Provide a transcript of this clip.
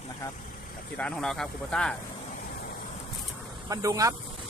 นะครับกับที่ร้านของเราครับคูโบต้า บันดุงครับ